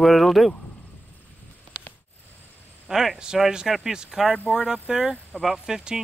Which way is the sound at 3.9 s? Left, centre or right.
Centre.